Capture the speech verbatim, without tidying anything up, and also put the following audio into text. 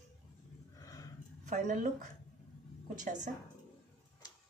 Final look कुछ ऐसा।